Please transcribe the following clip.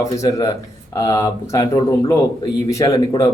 Officer control రూమ్లో ఈ విషయాలన్నీ కూడా.